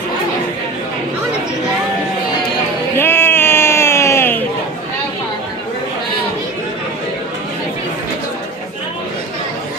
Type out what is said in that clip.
Yay!